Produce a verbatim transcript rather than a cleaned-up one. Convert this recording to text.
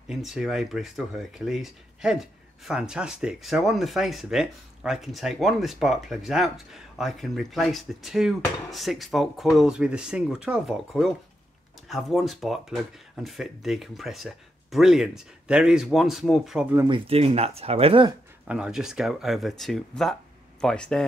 Into a Bristol Hercules head. Fantastic. So on the face of it, I can take one of the spark plugs out, I can replace the two six volt coils with a single twelve volt coil, have one spark plug and fit the decompressor. Brilliant. There is one small problem with doing that, however, and I'll just go over to that vice there.